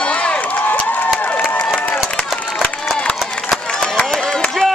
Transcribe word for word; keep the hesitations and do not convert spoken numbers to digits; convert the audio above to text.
Good job.